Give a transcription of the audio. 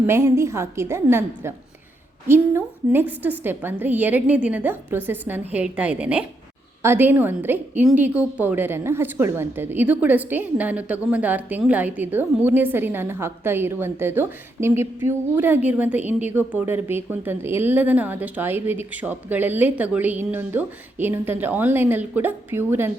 ಮೆಹಂದಿ ಹಾಕಿದ ನಂತರ ಇನ್ನು ನೆಕ್ಸ್ಟ್ ಸ್ಟೆಪ್ ಅಂದರೆ ಎರಡನೇ ದಿನದ ಪ್ರೊಸೆಸ್ ನಾನು ಹೇಳ್ತಾ ಇದ್ದೇನೆ. ಅದೇನು ಅಂದರೆ ಇಂಡಿಗೋ ಪೌಡರನ್ನು ಹಚ್ಕೊಳ್ಳುವಂಥದ್ದು. ಇದು ಕೂಡ ಅಷ್ಟೇ, ನಾನು ತಗೊಂಬಂದು 6 ತಿಂಗಳಾಯ್ತಿದ್ದು, ಮೂರನೇ ಸರಿ ನಾನು ಹಾಕ್ತಾ ಇರುವಂಥದ್ದು. ನಿಮಗೆ ಪ್ಯೂರಾಗಿರುವಂಥ ಇಂಡಿಗೋ ಪೌಡರ್ ಬೇಕು ಅಂತಂದರೆ ಎಲ್ಲದನ್ನು ಆದಷ್ಟು ಆಯುರ್ವೇದಿಕ್ ಶಾಪ್ಗಳಲ್ಲೇ ತಗೊಳ್ಳಿ. ಇನ್ನೊಂದು ಏನು ಅಂತಂದರೆ ಆನ್ಲೈನಲ್ಲಿ ಕೂಡ ಪ್ಯೂರ್ ಅಂತ.